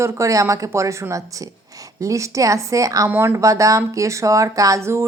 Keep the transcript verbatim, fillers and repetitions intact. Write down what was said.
করে আমাকে পড়ে শোনাচ্ছে। লিস্টে আছে আমন্ড বাদাম, কেশর, কাজু।